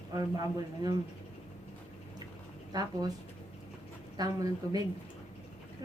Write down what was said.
Or baboy, ganun. Tapos, tama mo ng tubig.